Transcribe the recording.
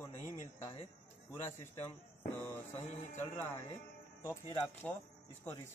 नहीं मिलता है, पूरा सिस्टम सही ही चल रहा है, तो फिर आपको इसको।